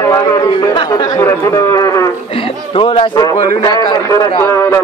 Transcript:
ټول هسې ګلونه کاري.